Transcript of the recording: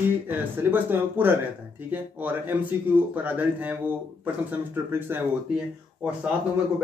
Syllabus तो है वो पूरा रहता है, ठीक है। और MCQ पर आधारित है वो प्रथम सेमेस्टर परीक्षा है वो होती है। और 7 नवंबर को।